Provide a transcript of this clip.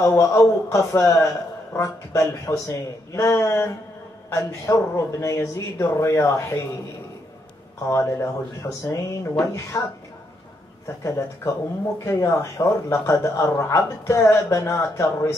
وأوقف ركب الحسين. من؟ الحر بن يزيد الرياحي. قال له الحسين: ويحك، ثكلتك أمك يا حر، لقد أرعبت بنات.